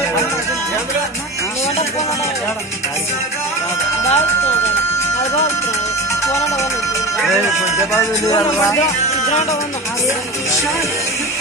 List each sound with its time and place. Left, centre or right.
4.0 s speech: left
7.9 s a man's voice: left